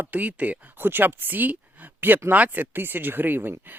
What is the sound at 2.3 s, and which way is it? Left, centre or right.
Speech, right.